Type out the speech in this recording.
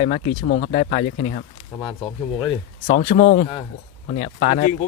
มากี่ชั่วโมงครับได้ปลาเยอะแค่นี้ครับ ประมาณ2 ชั่วโมงแล้วนี่ 2 ชั่วโมง อ่า โอ้โหเนี่ยปลานะ จริงผม